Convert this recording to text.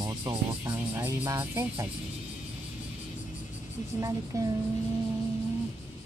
お父さんがいません、最近。藤丸くん。